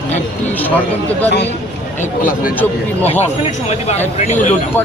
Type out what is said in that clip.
একটি ষড়যন্ত্রকারী, একটি কুচক্রী মহল, একটি লুটপাট।